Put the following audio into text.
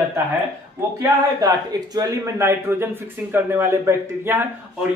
जाता है वो क्या है गांठ, एक्चुअली में नाइट्रोजन फिक्सिंग करने वाले बैक्टीरिया है। और।